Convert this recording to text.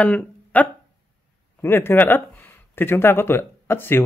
Ất, những người thiên can Ất thì chúng ta có tuổi Ất Sửu.